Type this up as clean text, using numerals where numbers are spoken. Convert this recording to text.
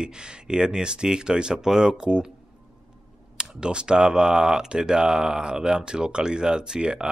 Je jedným z tých, ktorý sa po roku dostáva teda v rámci lokalizácie.